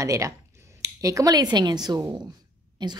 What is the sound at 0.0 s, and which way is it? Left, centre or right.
A woman's voice, right.